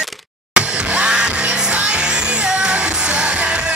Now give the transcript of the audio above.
I can fire.